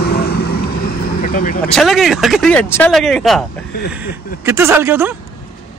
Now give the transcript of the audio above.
अच्छा लगेगा, अच्छा लगेगा। कितने साल के हो तुम?